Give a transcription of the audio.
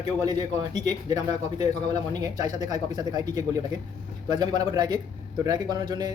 কেউ বলে যে টি কেক, যেটা আমরা কফিতে সকালবেলা মর্নিংয়ে চায়ের সাথে খাই, কফির সাথে খাই, টি কেক বলি ওটাকে। তো আজকে আমি বানাবো ড্রাই কেক। তো ড্রাই কেক বানানোর জন্য